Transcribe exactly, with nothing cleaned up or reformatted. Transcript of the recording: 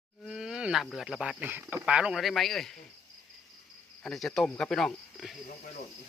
อืมน้ำเดือดระบาดนี่เอาปลาลงแล้วได้ไหมเอ้ย อันนี้จะต้มครับพี่น้อง ลงไปโหลด